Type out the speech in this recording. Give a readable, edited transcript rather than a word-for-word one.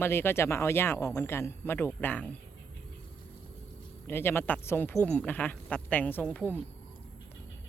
มารีก็จะมาเอาหญ้าออกเหมือนกัน มาดูกด่าง เดี๋ยวจะมาตัดทรงพุ่มนะคะ ตัดแต่งทรงพุ่ม